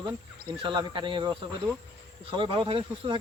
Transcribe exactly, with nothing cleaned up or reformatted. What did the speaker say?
ইনশাল্লাহ আমি কাটিংয়ের ব্যবস্থা করে দেবো। সবাই ভালো থাকেন, সুস্থ থাকেন।